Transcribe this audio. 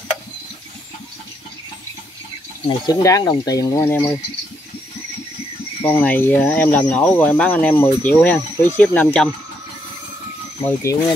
Này xứng đáng đồng tiền luôn anh em ơi. Con này em làm nổ rồi em bán anh em 10 triệu ha, phí ship 500. 10 triệu nha.